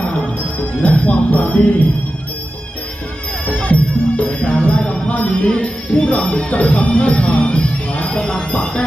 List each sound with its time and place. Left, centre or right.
0.8 s music: left
3.4 s music: left
5.5 s speech: left